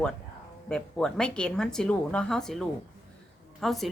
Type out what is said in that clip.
วดแบบปวดไมเกรนมันสิรู้เนาะเฮาสิรู้